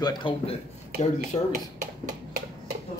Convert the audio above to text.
Got told to go to the service.